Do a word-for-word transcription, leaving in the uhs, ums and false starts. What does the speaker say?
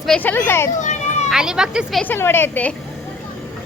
स्पेशलच आहेत, अलिबागचे स्पेशल वडे आहेत ते.